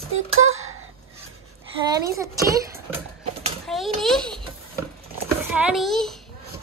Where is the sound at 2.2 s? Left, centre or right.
Centre.